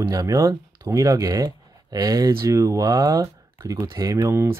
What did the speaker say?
뭐냐면 동일하게 as와 그리고 대명사.